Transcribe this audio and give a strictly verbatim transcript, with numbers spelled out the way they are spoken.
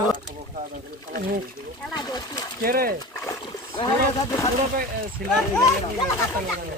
কে রে?